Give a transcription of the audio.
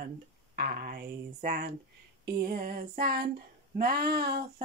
And eyes and ears and mouth.